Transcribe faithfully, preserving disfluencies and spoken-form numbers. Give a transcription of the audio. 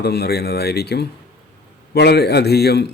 നിറയുന്നതായിരിക്കും. വളരെ അധികം.